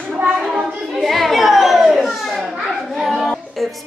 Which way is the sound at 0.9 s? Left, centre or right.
Centre.